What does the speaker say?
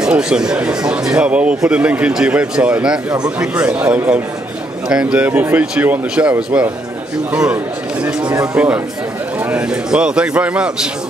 Awesome. Oh, well, we'll put a link into your website and that. Yeah, would be great. And we'll feature you on the show as well. Cool. Right. Well, thank you very much.